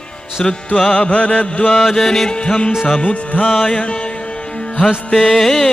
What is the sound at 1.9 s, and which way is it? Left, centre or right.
Music, centre.